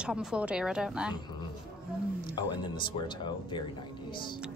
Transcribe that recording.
Tom Ford era, don't they? Mm-hmm. Oh, and then the square toe, very 90s.